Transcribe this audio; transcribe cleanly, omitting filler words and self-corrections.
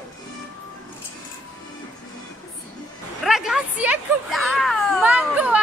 Ragazzi, ecco qua! Mango.